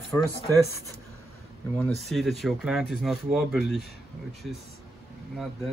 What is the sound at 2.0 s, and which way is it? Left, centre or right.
Speech, centre.